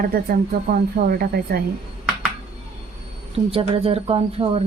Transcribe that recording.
अर्धा चमचा कॉर्नफ्लॉवर टाकायचा आहे. तुमच्याकडे जर कॉर्नफ्लॉवर